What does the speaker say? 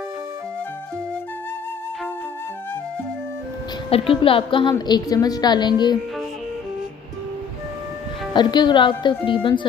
अर्क गुलाब का हम 1 चम्मच डालेंगे। अर्क गुलाब तकरीबन।